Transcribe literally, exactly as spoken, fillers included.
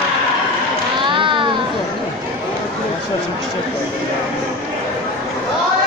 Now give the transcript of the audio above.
Maçlar çakışacaklar.